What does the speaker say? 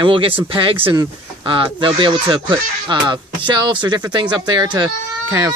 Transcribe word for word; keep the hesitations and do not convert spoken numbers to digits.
And we'll get some pegs, and uh, they'll be able to put uh, shelves or different things up there to kind of